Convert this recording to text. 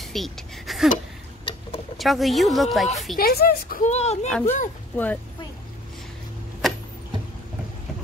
Feet. Chocolate, you look like feet. This is cool. Nick, look. What? Wait.